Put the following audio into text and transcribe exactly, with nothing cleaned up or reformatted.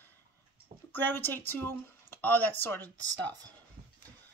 gravitate to, all that sort of stuff.